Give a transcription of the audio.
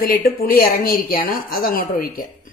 ഇതിലിട്ട് പുളി ഇറങ്ങിയിരിക്കുകയാണ്, അതങ്ങോട്ട് ഒഴിക്കുക.